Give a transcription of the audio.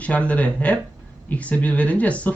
İçerileri hep x'e 1 verince 0.